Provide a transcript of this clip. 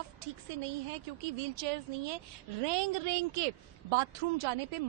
ठीक से नहीं है क्योंकि व्हील चेयर्स नहीं है, रेंग रेंग के बाथरूम जाने पे।